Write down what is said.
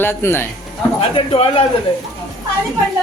नाही. आता डोळा झालंय.